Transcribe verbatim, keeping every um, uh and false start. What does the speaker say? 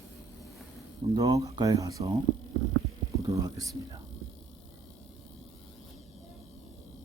좀 더 가까이 가서 보도록 하겠습니다.